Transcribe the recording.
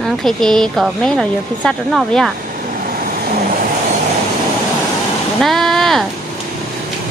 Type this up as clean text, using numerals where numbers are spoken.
Khi chị có mấy là giờ pizza đó nó vậy à nè.